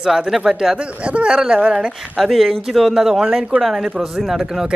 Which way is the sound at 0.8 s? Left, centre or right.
Right.